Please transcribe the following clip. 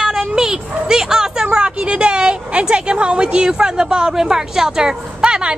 And meet the awesome Rocky today and take him home with you from the Baldwin Park Shelter. Bye, my.